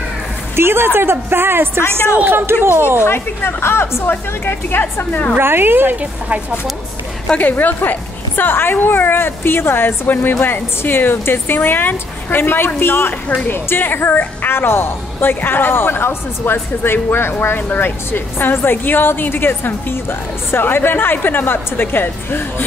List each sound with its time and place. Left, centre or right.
0.6 s a woman's voice: right
3.0 s a woman's voice: left
5.4 s a woman's voice: right
7.3 s a woman's voice: left